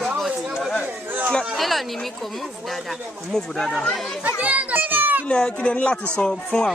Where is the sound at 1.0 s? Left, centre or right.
Right.